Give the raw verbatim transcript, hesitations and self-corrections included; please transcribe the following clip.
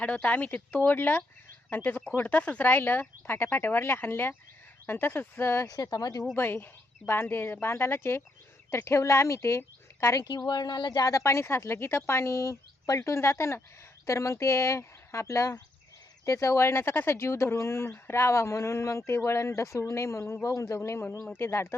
झाड होतं, आम्ही ते तोडलं आणि त्याचं खोड तसंच राहिलं, फाट्या फाट्यावरल्या हाणल्या आणि तसंच शेतामध्ये उभं आहे, बांधे बांधालाच आहे तर ठेवलं आम्ही ते, कारण की वळणाला जादा पाणी साचलं की तर पाणी पलटून जातं ना, तर मग ते आपलं त्याचं वळणाचा कसा जीव धरून राहावा म्हणून मग ते वळण ढसळू नये म्हणून, वाहून जाऊ नये म्हणून मग ते झाड.